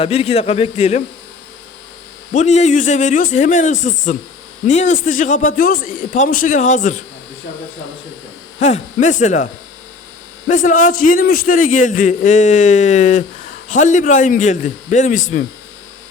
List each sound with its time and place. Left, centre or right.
0.0 s a man's voice: left
2.3 s a man's voice: left
8.5 s a man's voice: left
10.5 s a man's voice: left